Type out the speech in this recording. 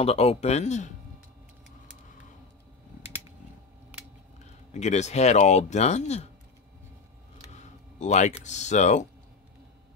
To open and get his head all done, like so.